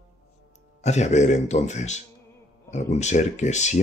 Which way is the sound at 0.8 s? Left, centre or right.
Left.